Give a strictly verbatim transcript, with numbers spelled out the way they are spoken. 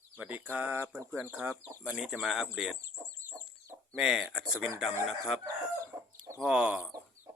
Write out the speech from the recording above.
สวัสดีครับเพื่อนๆครับ วันนี้จะมาอัปเดต แม่อัศวินดำนะครับ พ่อ